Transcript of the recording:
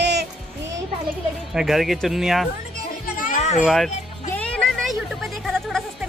ये पहले की लड़ी, घर की चुन्नियाँ। ये ना मैं यूट्यूब पे देखा था, थोड़ा सस्ते।